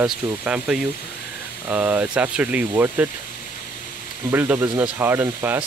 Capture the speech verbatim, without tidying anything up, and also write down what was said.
To pamper you. Uh, it's absolutely worth it. Build the business hard and fast.